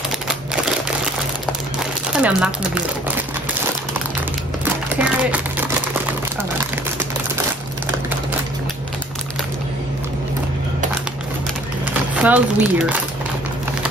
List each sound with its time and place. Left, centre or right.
2.1 s speech: centre
4.9 s a sound: centre
12.2 s speech: centre